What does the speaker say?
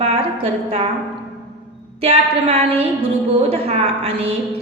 करता, त्याप्रमाणे गुरुबोध हा अनेक.